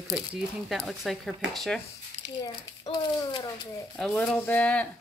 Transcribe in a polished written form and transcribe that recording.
Quick, do you think that looks like her picture? Yeah, a little bit. A little bit?